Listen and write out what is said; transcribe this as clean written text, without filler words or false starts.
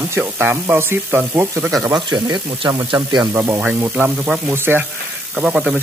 8 triệu bao ship toàn quốc cho tất cả các bác, chuyển hết 100% tiền và bảo hành 1 năm cho các bác mua xe. Các bác quan tâm đến.